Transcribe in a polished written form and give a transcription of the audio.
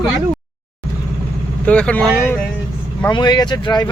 তো এখন মামু মামু হয়ে গেছে ড্রাইভার।